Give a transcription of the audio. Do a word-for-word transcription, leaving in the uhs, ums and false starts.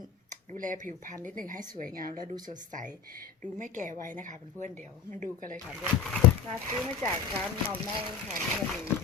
ดูแลผิวพรรณนิดหนึ่งให้สวยงามและดูสดใส ดูไม่แก่ไวนะคะเพื่อนๆเดี๋ยวมาดูกันเลยค่ะเพื่อนมาซื้อมาจากร้าน Normal ค่ะเพื่อน